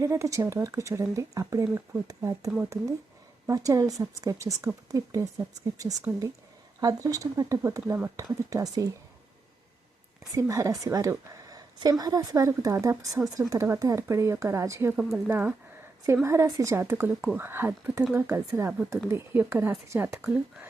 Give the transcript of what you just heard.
వీడియోనైతే చివరి వరకు చూడండి, అప్పుడే మీకు పూర్తిగా అర్థమవుతుంది. మా ఛానల్ సబ్స్క్రైబ్ చేసుకోకపోతే ఇప్పుడే సబ్స్క్రైబ్ చేసుకోండి. అదృష్టం పట్టబోతున్న మొట్టమొదటి రాశి సింహరాశి వారు. సింహరాశి వారికి దాదాపు సంవత్సరం తర్వాత ఏర్పడే యొక్క రాజయోగం వలన సింహరాశి జాతకులకు అద్భుతంగా కలిసి రాబోతుంది. ఈ యొక్క రాశి జాతకులు